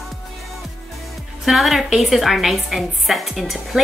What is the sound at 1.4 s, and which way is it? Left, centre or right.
A woman's voice, centre.